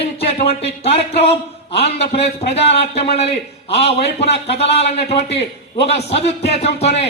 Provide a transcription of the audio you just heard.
పెంచేటువంటి కార్యక్రమం ఆంధ్రప్రదేశ్ ప్రజానాట్య మండలి ఆ వైపున కదలాలనేటువంటి ఒక సదుద్దేశంతోనే.